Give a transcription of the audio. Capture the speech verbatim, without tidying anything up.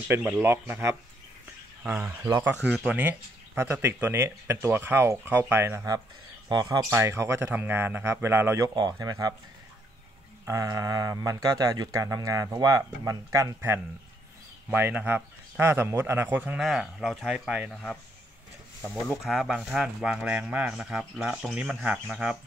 เป็นเหมือนล็อกนะครับ อ่าล็อกก็คือตัวนี้พลาสติกตัวนี้เป็นตัวเข้าเข้าไปนะครับ พอเข้าไปเขาก็จะทำงานนะครับ เวลาเรายกออกใช่ไหมครับ อ่ามันก็จะหยุดการทำงาน เพราะว่ามันกั้นแผ่น ไว้นะครับ ถ้าสมมุติอนาคตข้างหน้าเราใช้ไปนะครับ สมมติลูกค้าบางท่านวางแรงมากนะครับ และตรงนี้มันหักนะครับ